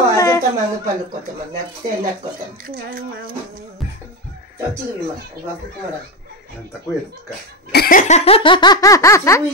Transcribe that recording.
Ada tamang palu kota man, nate nak kota. Tau tiga lima, oba ku kumara. Nanta kuya ka.